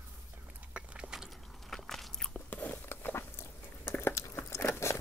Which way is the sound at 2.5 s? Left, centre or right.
Left.